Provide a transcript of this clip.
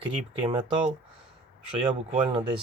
Кріпкий метал, що я буквально десь.